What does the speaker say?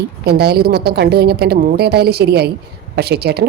എന്തായാലും ഇത് മൊത്തം കണ്ടു കഴിഞ്ഞപ്പോൾ എന്റെ മൂഡ് ഏതായാലും ശരിയായി. പക്ഷേ ചേട്ടന്റെ